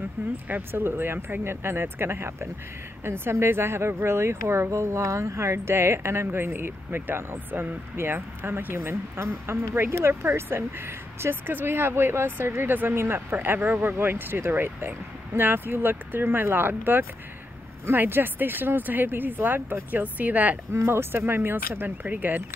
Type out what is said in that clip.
Absolutely. I'm pregnant and it's gonna happen. And some days I have a really horrible, long, hard day and I'm going to eat McDonald's. And yeah, I'm a human. I'm a regular person. Just because we have weight loss surgery doesn't mean that forever we're going to do the right thing. Now, if you look through my logbook, my gestational diabetes logbook, you'll see that most of my meals have been pretty good.